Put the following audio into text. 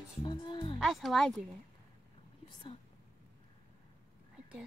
Oh no. That's how I do it. You suck. I did.